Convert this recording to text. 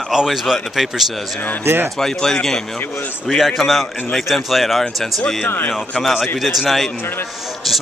Always what the paper says, you know. Yeah. That's why you play the game, you know. We got to come out and make them play at our intensity and, you know, come out like we did tonight and just